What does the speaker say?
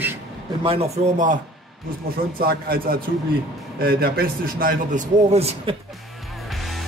In meiner Firma, muss man schon sagen, als Azubi der beste Schneider des Rohres.